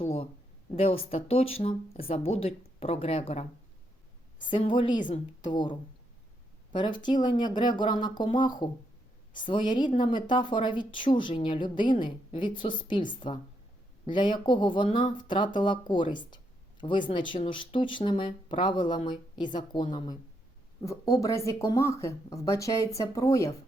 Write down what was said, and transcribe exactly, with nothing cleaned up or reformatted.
Де остаточно забудуть про Грегора. Символізм твору. Перевтілення Грегора на комаху – своєрідна метафора відчуження людини від суспільства, для якого вона втратила користь, визначену штучними правилами і законами. В образі комахи вбачається прояв.